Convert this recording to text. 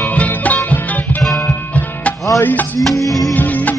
Ay, sí.